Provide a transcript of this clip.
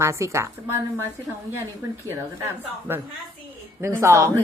มาชิกอะ สมาชิกของย่านี่เพิ่นเขียนเอาก็ได้ 12